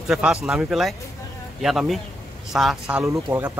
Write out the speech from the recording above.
First নামি পেলাই ইয়াত আমি চাহ ল'লোঁ কলকাতা।